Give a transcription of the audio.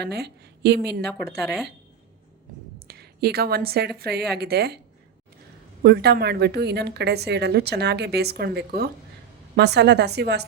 ಈ ಮೀನನ್ನ ಕೊಡ್ತಾರೆ. ಈಗ ಒಂದು ಸೈಡ್ ಫ್ರೈ ಆಗಿದೆ. ಉಲ್ಟಾ ಮಾಡಿಬಿಟ್ಟು ಇನ್ನೊಂದು ಕಡೆ ಸೈಡಲ್ಲೂ ಚೆನ್ನಾಗಿ ಬೇಯಿಸ್ಕೊಳ್ಬೇಕು. ಮಸಾಲದ ಹಸಿ ವಾಸನೆ.